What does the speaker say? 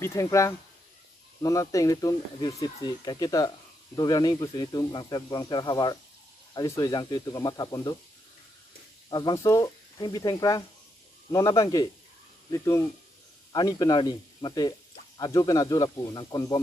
Bithengphrang non ateng nelitum virsip si kaiketa dover nangji pusi nelitum Langpher Borlangpher havar ariso ejang atum kamatha pon do. Labangso thengpi thengphrang non abangke nelitum arni pen arni mate ajo pen ajo lapu nangkonbom.